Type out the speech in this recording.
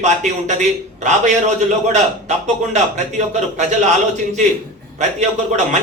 Party ఉంటది. రాబోయే రోజుల్లో కూడా తప్పకుండా ప్రతి ఒక్కరు ప్రజలు ఆలోచించి ప్రతి ఒక్కరు కూడా.